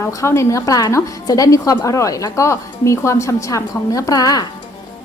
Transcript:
เราเข้าในเนื้อปลาเนาะจะได้มีความอร่อย แล้วก็มีความฉ่ำๆของเนื้อปลา